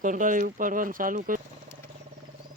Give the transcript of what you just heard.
કંડાળી ઉપાડવાનું ચાલુ કર્યું.